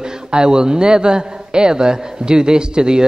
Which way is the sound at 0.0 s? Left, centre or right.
Centre.